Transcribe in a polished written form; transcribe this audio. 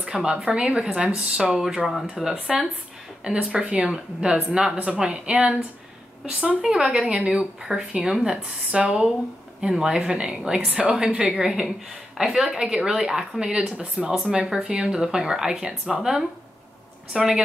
Come up for me because I'm so drawn to those scents, and this perfume does not disappoint. And there's something about getting a new perfume that's so enlivening, like so invigorating. I feel like I get really acclimated to the smells of my perfume to the point where I can't smell them. So when I get